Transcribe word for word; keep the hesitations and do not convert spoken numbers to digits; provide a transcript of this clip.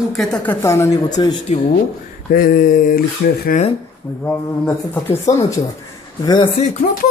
קטע קטן אני רוצה שתראו לפני כן, אני כבר מנצל את הפרסומת שלה, ועשי כמו פה.